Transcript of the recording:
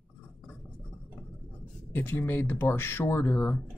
If you made the bar shorter,